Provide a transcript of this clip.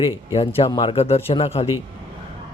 यांच्या मार्गदर्शनाखाली.